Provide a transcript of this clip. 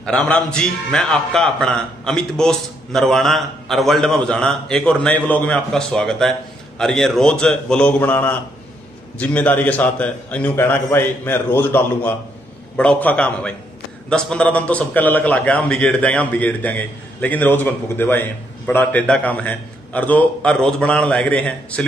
राम राम जी, मैं आपका अपना अमित बोस नरवाना और वर्ल्ड में बजाना। एक और नए व्लॉग में आपका स्वागत है। और ये रोज व्लॉग बनाना जिम्मेदारी के साथ है, न्यू कहना कि भाई मैं रोज डालूंगा, बड़ा औखा काम है भाई। 10-15 दिन तो सबका ललक लग गया, हम भी गेड़ देंगे, हम भी गेड़ देंगे, लेकिन रोज कौन पुगदे भाई, बड़ा टेढ़ा काम है। और जो हर रोज बनाने लग रहे हैं।